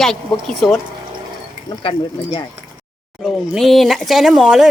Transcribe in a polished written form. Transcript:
ยายบ่กินสด นำกันหมดบ่ยาย ลงนี่นะ ใส่ในหม้อเลย